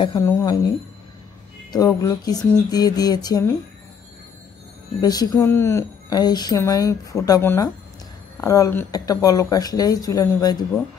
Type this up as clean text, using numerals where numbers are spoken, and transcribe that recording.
দেখানো হয়নি। তো ওগুলো কিশমিশ দিয়ে দিয়েছি আমি। বেশিক্ষণ এই সেমাই ফোটাবো না, আর একটা বলক আসলেই চুলা নিভাই দিব।